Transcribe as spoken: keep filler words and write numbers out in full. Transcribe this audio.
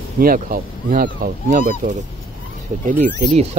यहाँ खाओ, यहाँ खाओ, यहाँ बटोरो। तो चलिए चलिए।